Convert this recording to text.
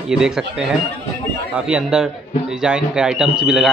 ये देख सकते हैं काफ़ी अंदर डिजाइन के आइटम्स भी लगाए।